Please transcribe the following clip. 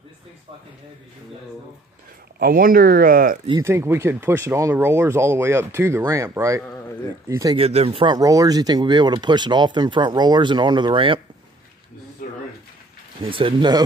This thing's fucking heavy, you guys know. I wonder, you think we could push it on the rollers all the way up to the ramp, right? Yeah. You think them front rollers, you think we'd be able to push it off them front rollers and onto the ramp? He said no.